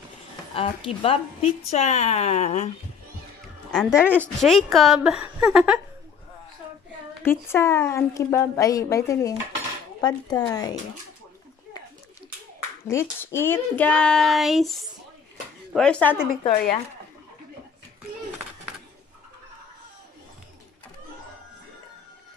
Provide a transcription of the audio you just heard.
Kebab pizza. And there is Jacob. Pizza and kebab. Ay, by the way, pad thai. Let's eat, guys. Where's Ate Victoria?